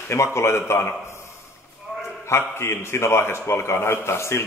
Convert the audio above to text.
Emakko laitetaan häkkiin siinä vaiheessa, kun alkaa näyttää siltä,